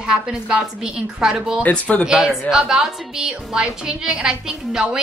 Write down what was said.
Happen is about to be incredible. It's for the better, It's about to be life-changing, and I think knowing